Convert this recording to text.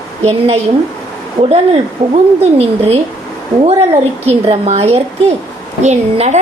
என்னையும் உடலுள் புகுந்து நின்று ஊரலறுக்கின்ற மாயர்க்கு என்.